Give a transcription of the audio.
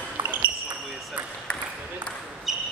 Przodu jest.